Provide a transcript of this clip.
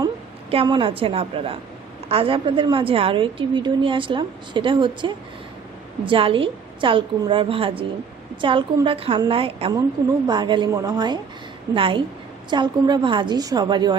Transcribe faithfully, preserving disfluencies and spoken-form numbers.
কেমন আছেন আপনারা? আজ আপনাদের মাঝে আরও একটি ভিডিও নিয়ে আসলাম, সেটা হচ্ছে জালি চাল কুমড়ার ভাজি। চাল কুমড়া খান নাই এমন কোনো বাঙালি মনে হয় নাই। চাল কুমড়া ভাজি সবারই।